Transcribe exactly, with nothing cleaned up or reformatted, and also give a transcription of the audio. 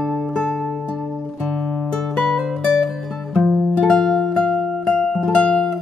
(no speech)